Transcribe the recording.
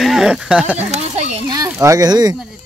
Hoy los vamos a llenar. ¿Ah, que sí?